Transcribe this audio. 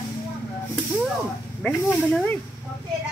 แบงค์ม่วงไปเลย